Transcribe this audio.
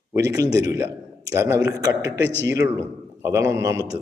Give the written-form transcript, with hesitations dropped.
ഒരിക്കലും തരില്ല. കാരണം അവർക്ക് കട്ടിട്ടേ ശീലമുള്ളൂ. അതാണ് ഒന്നാമത്തത്.